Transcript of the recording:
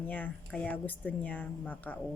Niya, kaya gusto niyang makauna.